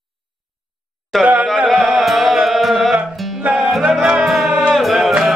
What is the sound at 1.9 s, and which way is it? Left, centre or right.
Music, centre.